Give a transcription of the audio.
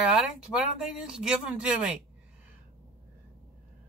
Why don't they just give them to me?